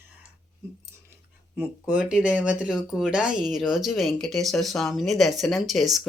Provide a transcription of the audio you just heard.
ముక్కోటి దేవతలు కూడా ఈరోజు వెంకటేశ్వర స్వామిని దర్శనం చేసుకు.